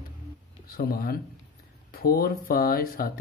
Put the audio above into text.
সমান 4 পাই 7।